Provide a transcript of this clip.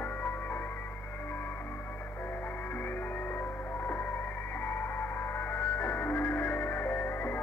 (no speech)